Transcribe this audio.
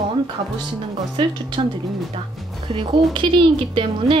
한번 가보시는 것을 추천드립니다. 그리고 키링이기 때문에